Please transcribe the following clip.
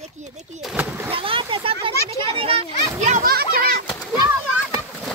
देखिए देखिए क्या बात है, सब करके दिखा देगा। क्या बात है, क्या बात है।